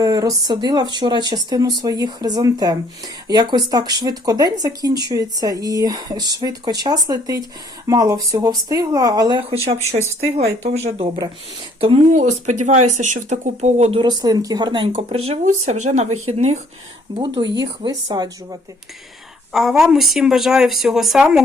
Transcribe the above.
Розсадила вчора частину своїх хризантем. Якось так швидко день закінчується і швидко час летить. Мало всього встигла, але хоча б щось встигла, і то вже добре. Тому сподіваюся, що в таку погоду рослинки гарненько приживуться, вже на вихідних буду їх висаджувати. А вам усім бажаю всього самого.